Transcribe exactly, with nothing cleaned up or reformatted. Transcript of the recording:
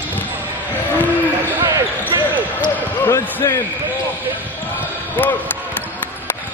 Good sim.